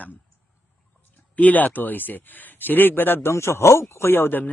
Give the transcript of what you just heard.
ইলা তো হইছে। শিরিক বেদাত ধ্বংস হোক কইয়াও।